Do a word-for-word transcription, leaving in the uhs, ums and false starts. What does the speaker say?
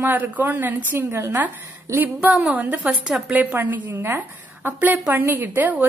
இருக்கும்னு நினைச்சீங்கன்னா லிப் பாமை வந்து ஃபர்ஸ்ட் அப்ளை பண்ணிக்கோங்க. அப்ளை பண்ணிக்கிட்டு ஒரு